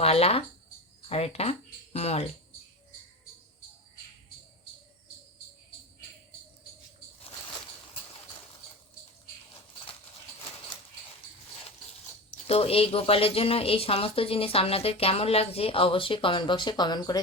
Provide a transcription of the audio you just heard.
বালা আর এটা মল। তো এই গোপালের জন্য এই সমস্ত জিনিস আপনাদের কেমন লাগছে অবশ্যই কমেন্ট বক্সে কমেন্ট করে।